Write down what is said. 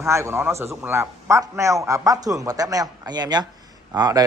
Hai của nó sử dụng là bát neo, bát thường và tép neo anh em nhé. Đó, đây.